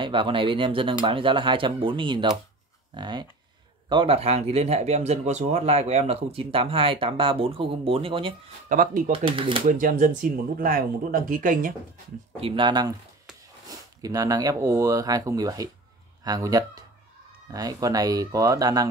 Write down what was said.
Đấy, và con này bên em Dân đang bán với giá là 240.000 đồng. Đấy. Các bác đặt hàng thì liên hệ với em Dân qua số hotline của em là 0982 834 004 đấy có nhé. Các bác đi qua kênh thì đừng quên cho em Dân xin một nút like và một nút đăng ký kênh nhé. Kìm đa năng, kìm đa năng FO 2017, hàng của Nhật. Đấy, con này có đa năng.